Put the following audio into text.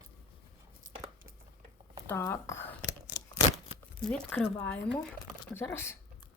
Так. Відкриваємо. Зараз.